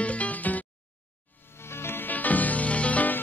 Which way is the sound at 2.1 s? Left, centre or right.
Left.